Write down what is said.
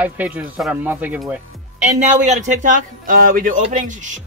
Patrons to start our monthly giveaway. And now we got a TikTok. We do openings.